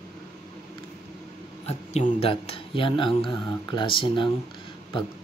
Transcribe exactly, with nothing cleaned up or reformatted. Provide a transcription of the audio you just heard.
At yung dot. Yan ang uh, klase ng pag.